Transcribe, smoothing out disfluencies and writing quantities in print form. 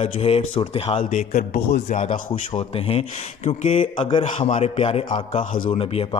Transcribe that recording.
जो है सूरत हाल देखकर बहुत ज़्यादा खुश होते हैं, क्योंकि अगर हमारे प्यारे आका हज़ूर नबी।